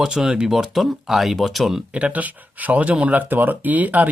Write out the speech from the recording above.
বচনের বিবর্তন আই বচন। এটা একটা সহজে মনে রাখতে পারো, এ আর।